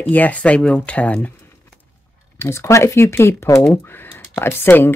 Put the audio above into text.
Yes, they will turn. There's quite a few people that I've seen.